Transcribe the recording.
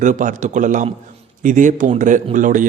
பார்த்து கொள்ளலாம். இதே போன்று உங்களுடைய.